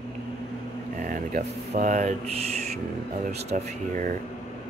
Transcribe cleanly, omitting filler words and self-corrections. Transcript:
And we got fudge and other stuff here.